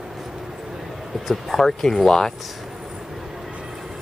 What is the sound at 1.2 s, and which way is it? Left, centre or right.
Speech, centre.